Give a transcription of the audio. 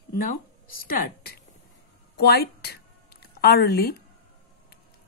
Now start. Quite early.